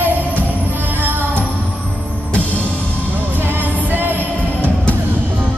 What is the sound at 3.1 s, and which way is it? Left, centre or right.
Music, right.